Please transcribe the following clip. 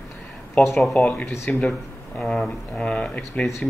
First of all, it is similar, explains.